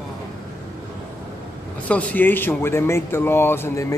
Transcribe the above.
Association where they make the laws and they make